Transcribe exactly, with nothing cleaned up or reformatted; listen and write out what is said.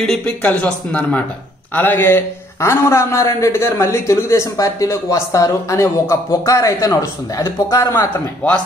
టీడీపీకి కలిసి వస్తుందన్నమాట. అలాగే ఆనం రామనారాయణ రెడ్డి గారు మళ్ళీ తెలుగుదేశం పార్టీలోకి వస్తారు అనే ఒక పుకారు అయితే నడుస్తుంది. అది పుకారు మాత్రమే. వాస్తవం.